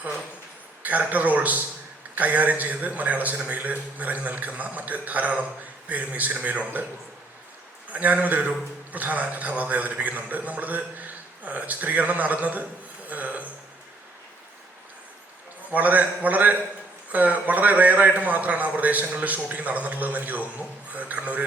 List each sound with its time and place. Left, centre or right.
0.8 s a man's voice: right
7.9 s a man's voice: right
13.1 s a sound: right
15.7 s a man's voice: right